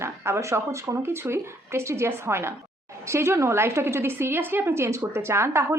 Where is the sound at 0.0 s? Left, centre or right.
Right.